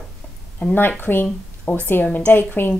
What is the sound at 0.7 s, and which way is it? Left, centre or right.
A woman's voice, left.